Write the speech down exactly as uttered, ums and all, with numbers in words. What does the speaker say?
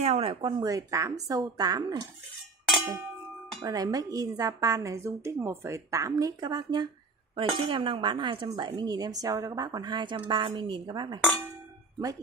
Theo này con mười tám sâu tám này. Đây. Con này made in Japan này, dung tích một phẩy tám lít các bác nhá. Con này trước em đang bán hai trăm bảy mươi nghìn, em sale cho các bác còn hai trăm ba mươi nghìn các bác này. Make.